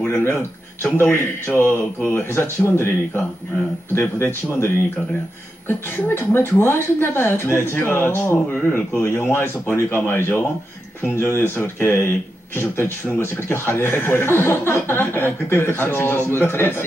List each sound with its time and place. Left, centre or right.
0.1 s a man's voice: left